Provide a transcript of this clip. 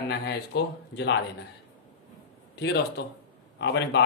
करना है, इसको जला देना है। ठीक है दोस्तों, आपने।